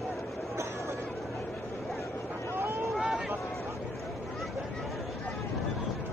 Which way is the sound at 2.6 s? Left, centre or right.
Right.